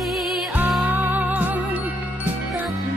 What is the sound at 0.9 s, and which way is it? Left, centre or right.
Music, right.